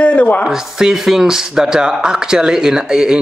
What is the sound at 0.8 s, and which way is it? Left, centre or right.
Speech, centre.